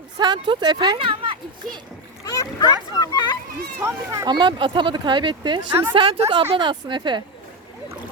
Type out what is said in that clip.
Sen tut Efe. Anne ama iki. Dört oldu. Son bir tane. Ama atamadı, kaybetti. Şimdi sen tut, ablan atsın Efe.